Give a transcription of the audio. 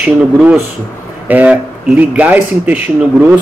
Grosso, ligar esse intestino grosso.